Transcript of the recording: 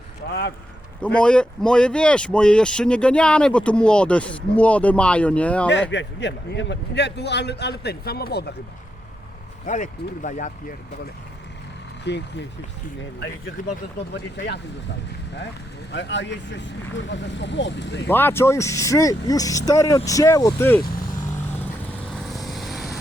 Tak. To moje wiesz, moje jeszcze nie ganiane, bo to młode mają, nie? Ale Nie, wiesz, nie ma, nie ma, nie, tu, ale ten, sama woda chyba. Ale kurwa, ja pierdolę. Pięknie się ścinęli. A jeszcze chyba ze 120 jasnych zostało. Tak? A jeszcze kurwa ze 100 młodych. Ty. Patrz, o już trzy, już cztery odcięło, ty.